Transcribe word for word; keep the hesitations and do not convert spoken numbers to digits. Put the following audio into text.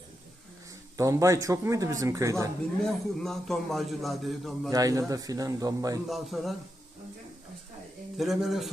Dombay çok muydu bizim köyde? Ulan bilmiyorum ki bundan dombaycılar diye dombaycılar. Yaylada filan dombay. Bundan sonra Tiremenin.